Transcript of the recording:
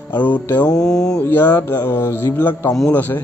আৰু তেওঁ ইয়াত যিবিলাক তামোল আছে।